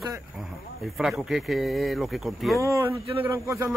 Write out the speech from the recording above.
Ajá. El frasco, ¿qué es lo que contiene? No, no tiene gran cosa.